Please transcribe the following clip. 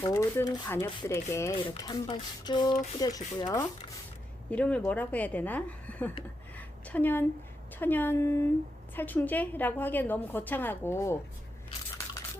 모든 관엽들에게 이렇게 한 번씩 쭉 뿌려주고요. 이름을 뭐라고 해야 되나? 천연 살충제라고 하기엔 너무 거창하고.